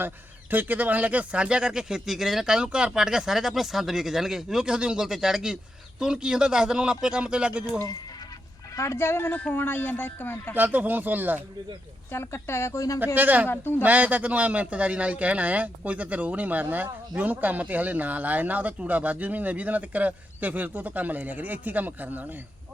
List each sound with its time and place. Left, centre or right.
0.5 s speech: right
8.8 s speech: left
9.3 s speech: left
10.5 s a man's voice: right
12.1 s speech: left
13.1 s a man's voice: right
13.5 s speech: left
13.8 s a man's voice: right